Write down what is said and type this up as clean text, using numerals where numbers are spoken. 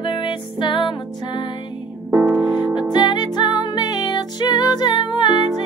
It's summertime. But Daddy told me to choose and wisely.